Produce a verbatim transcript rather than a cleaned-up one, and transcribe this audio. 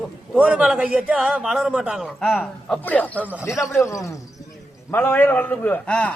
தோல் மேல கை வச்சா வளர மாட்டாங்களாம். அப்படியா? நீ அப்படியே மழை வயிறு வளர்ந்து போடுவ.